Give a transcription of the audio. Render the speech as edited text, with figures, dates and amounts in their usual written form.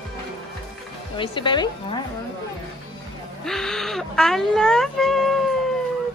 Let me see, baby. All right, well, I love it.